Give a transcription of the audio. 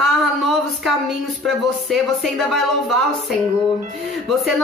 Novos caminhos para você. Você ainda vai louvar o Senhor. Você